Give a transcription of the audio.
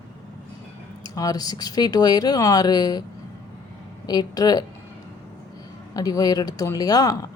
6 feet wire, 6 8 அடி wire எடுத்தோம் இல்லையா?